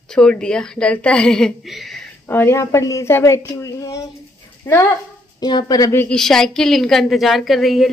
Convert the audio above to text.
छोड़ दिया, डरता है। और यहाँ पर लीजा बैठी हुई है ना, यहाँ पर अभी की साइकिल इनका इंतजार कर रही है।